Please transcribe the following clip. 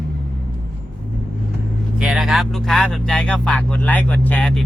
โอเคนะครับ ลูกค้าสนใจก็ฝากกดไลค์กดแชร์ติด